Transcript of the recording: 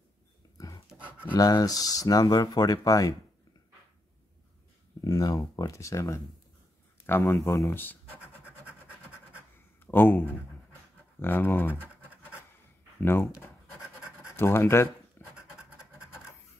Last number 45. No, 47. Come on, bonus. Oh, come on. No. 200.